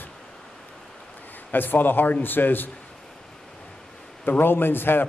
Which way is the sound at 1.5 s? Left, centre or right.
Left.